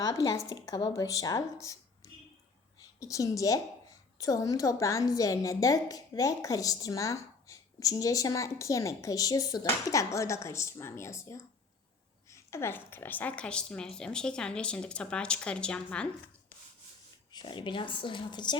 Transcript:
Plastik kaba boşalt. İkinci, tohumu toprağın üzerine dök ve karıştırma. Üçüncü aşama, 2 yemek kaşığı su dök. Bir dakika, orada karıştırmam yazıyor. Evet arkadaşlar, karıştırmaya yazıyorum. İlk önce içindeki toprağı çıkaracağım ben. Şöyle biraz uzatacağım.